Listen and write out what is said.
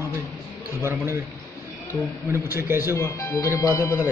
पे 10-12 पड़े हुए। तो मैंने पूछा कैसे हुआ, वो करे बाद में पता लगा।